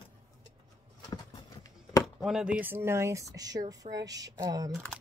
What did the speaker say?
One of these nice Sure Fresh.